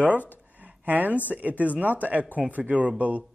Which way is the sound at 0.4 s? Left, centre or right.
Right.